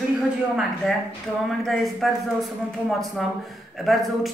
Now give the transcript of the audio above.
Jeżeli chodzi o Magdę, to Magda jest bardzo osobą pomocną, bardzo uczciwą.